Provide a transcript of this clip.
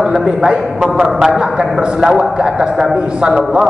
Lebih baik memperbanyakkan berselawat ke atas Nabi sallallahu.